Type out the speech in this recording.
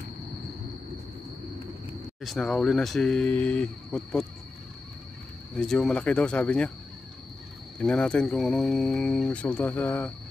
Guys, nakahuli na si Potpot. Medyo malaki daw sabi niya. Tingnan natin kung anong resulta sa.